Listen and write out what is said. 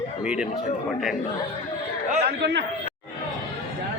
Medium size పొట్టేళ్ళు.